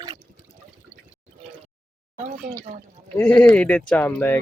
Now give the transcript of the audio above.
এটা চান্দা।